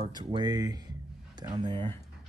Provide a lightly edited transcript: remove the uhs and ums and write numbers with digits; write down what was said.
Parked way down there.